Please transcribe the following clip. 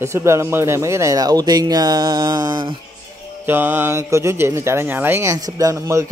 Súp đơn 50 này, mấy cái này là ưu tiên cho cô chú chị này chạy ra nhà lấy nha. Súp đơn 50.